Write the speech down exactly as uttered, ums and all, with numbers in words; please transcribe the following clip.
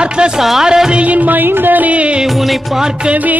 பார்த்த சாரதியின் மைந்தனே உன்னை பார்க்கவே.